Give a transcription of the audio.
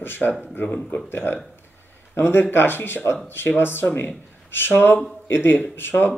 প্রসাদ গ্রহণ করতে হয়। আমাদের কাশী সেবাশ্রমে এদের সব।